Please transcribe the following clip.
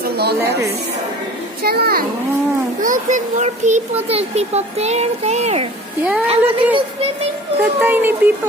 Letters. Chella, Oh. Look, there's more people. There's people up there, there. And Yeah, look at the swimming pool. The tiny people.